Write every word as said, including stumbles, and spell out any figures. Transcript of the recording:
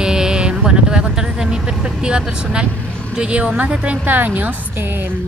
Eh, bueno, te voy a contar desde mi perspectiva personal. Yo llevo más de treinta años eh,